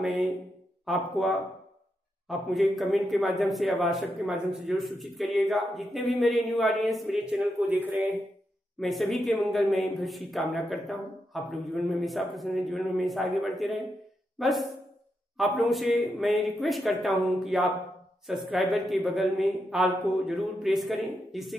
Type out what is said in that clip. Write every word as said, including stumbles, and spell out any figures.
मैं आपको आप मुझे कमेंट के माध्यम से या व्हाट्सएप के माध्यम से जरूर सूचित करिएगा। जितने भी मेरे न्यू ऑडियंस मेरे चैनल को देख रहे हैं, मैं सभी के मंगलमय भविष्य की कामना करता हूं। आप लोग जीवन में हमेशा प्रसन्न हैं, जीवन में हमेशा आगे बढ़ते रहें। बस आप लोगों से मैं रिक्वेस्ट करता हूं कि आप सब्सक्राइबर के बगल में आल को जरूर प्रेस करें, जिससे।